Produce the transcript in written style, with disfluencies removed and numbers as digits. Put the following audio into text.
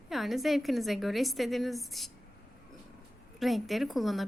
Yani zevkinize göre istediğiniz renkleri kullanabilirsiniz.